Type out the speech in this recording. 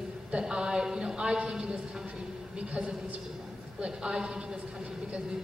That I came to this country because of these freedoms. Like, I came to this country because